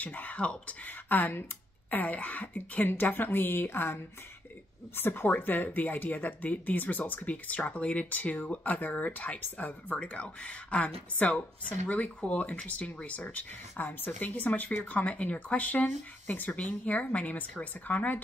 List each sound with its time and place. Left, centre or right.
0.0 s speech: left
10.0 s speech: left